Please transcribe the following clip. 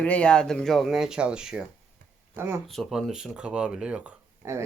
Bile yardımcı olmaya çalışıyor. Tamam. Sopanın üstünün kabağı bile yok. Evet.